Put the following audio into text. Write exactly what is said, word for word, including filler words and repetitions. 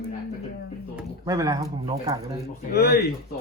ไม่เป็นไรครับผม no guard ก็ได้ เฮ้ย